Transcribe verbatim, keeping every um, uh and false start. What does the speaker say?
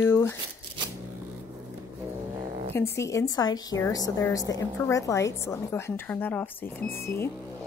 You can see inside here, so there's the infrared light. So let me go ahead and turn that off so you can see.